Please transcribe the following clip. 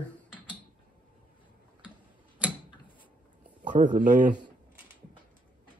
Cranker down.